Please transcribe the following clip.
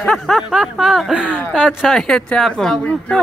That's how you tap them.